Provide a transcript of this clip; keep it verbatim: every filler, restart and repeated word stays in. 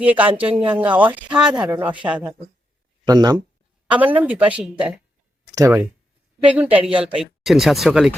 দিয়ে কাঞ্চনজঙ্ঘা অসাধারণ, অসাধারণ। আপনার নাম? আমার নাম দীপা শিকদার। কোথায় বাড়ি? বেগুনটারি, জলপাই। সাত সকালে।